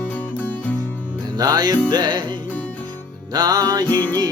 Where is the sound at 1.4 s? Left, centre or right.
Right.